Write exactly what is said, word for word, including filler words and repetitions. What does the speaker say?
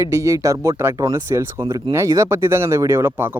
DI turbo tractor ஒன்று சேல்ஸ்க்கு வந்திருக்குங்க. இதை பற்றி தாங்க இந்த வீடியோவில் பார்க்க.